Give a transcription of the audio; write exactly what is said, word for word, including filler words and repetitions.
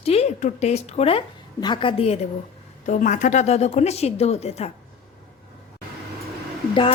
একটু টেস্ট করে ঢাকা দিয়ে দেব। তো মাথাটা ততক্ষণে সিদ্ধ হতে থাক। ডাল।